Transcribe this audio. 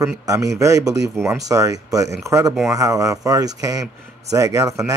I mean, very believable. I'm sorry, but incredible on how Fares came. Zach Galifianakis.